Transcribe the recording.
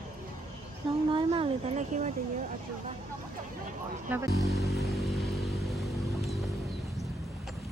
น้องน้อยมากเลยตอนแรกคิดว่าจะเยอะเอาจริงป่ะ เราไป